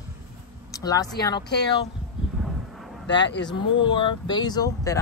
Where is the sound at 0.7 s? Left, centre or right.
Centre.